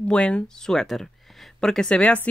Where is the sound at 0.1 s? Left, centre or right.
Centre.